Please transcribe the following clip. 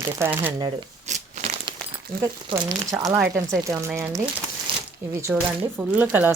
500. ఇంకా కొన్ని చాలా ఐటమ్స్ అయితే ఉన్నాయండి. ఇవి చూడండి, ఫుల్ కలర్స్.